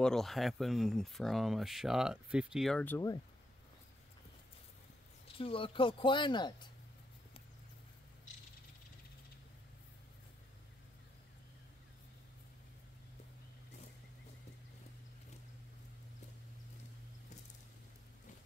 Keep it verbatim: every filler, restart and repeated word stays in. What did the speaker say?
What'll happen from a shot fifty yards away. To a coconut.